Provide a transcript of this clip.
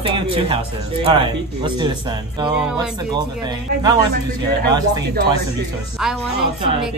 Thinking of two houses. All right, let's do this then. So what's the goal of the thing? Not want to do together, but I was just thinking twice the resources. I wanted to make